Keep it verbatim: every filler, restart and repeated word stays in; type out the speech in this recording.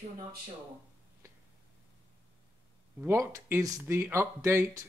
You're not sure. What is the update?